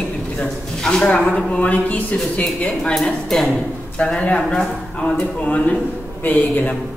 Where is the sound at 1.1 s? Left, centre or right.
Centre.